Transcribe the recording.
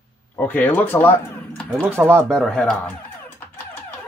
Okay, it looks a lot better head on.